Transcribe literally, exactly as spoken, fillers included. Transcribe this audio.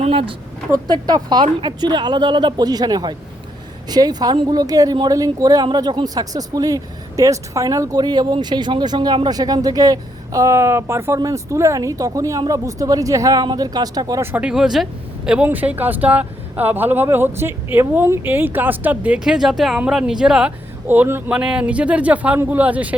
কেননা প্রত্যেকটা farm actually আলাদা আলাদা পজিশনে হয়। সেই ফার্মগুলোকে রিমডেলিং করে আমরা যখন successfully test final করি এবং সেই সঙ্গে সঙ্গে আমরা সেখান থেকে পারফরমেন্স তুলে আনি, তখনই আমরা বুঝতে পারি যে হ্যাঁ, আমাদের কাজটা করা সঠিক হয়েছে এবং সেই কাজটা ভালোভাবে হচ্ছে। এবং এই কাজটা দেখে যাতে আমরা নিজেরা ওর মানে নিজেদের যে ফার্মগুলো আছে সেই।